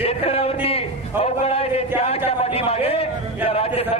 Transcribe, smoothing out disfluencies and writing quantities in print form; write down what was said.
शेतकऱ्यावरती अवघड आहे ते त्याच्या पाठीमागे या राज्य.